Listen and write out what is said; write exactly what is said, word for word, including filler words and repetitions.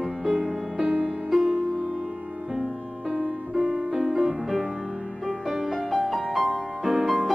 (no speech)